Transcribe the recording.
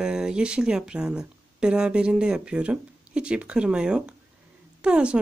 yeşil yaprağını beraberinde yapıyorum. Hiç ip kırma yok. Daha sonra